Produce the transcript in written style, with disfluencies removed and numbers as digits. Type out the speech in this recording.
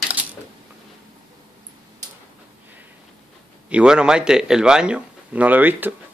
Y bueno, Maite, el baño, no lo he visto.